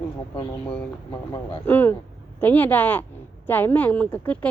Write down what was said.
เฮาไปมาเมินมาหลาย ก็เนี่ยได้อะ ใจ๋แม่มันก็กึ๊ดใ